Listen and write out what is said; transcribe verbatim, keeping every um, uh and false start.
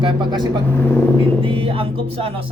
Kaya pag, kasi pag hindi angkop sa ano.